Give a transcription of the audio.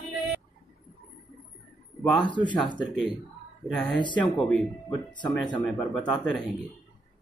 वास्तुशास्त्र के रहस्यों को भी समय समय पर बताते रहेंगे।